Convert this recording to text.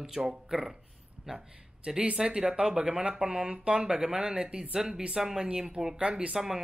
Joker. Nah, jadi saya tidak tahu bagaimana penonton, bagaimana netizen bisa menyimpulkan, bisa